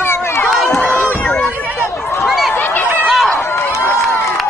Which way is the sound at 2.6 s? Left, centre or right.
Left.